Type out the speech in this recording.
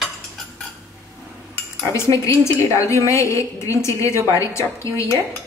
अब इसमें green chilli डाल रही हूँ मैं, एक ग्रीन चिली जो बारीक चॉप की हुई है।